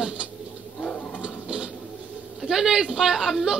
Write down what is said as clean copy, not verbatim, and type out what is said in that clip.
I don't know if I'm not.